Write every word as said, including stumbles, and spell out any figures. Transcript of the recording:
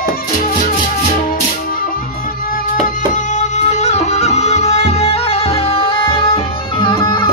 (no speech)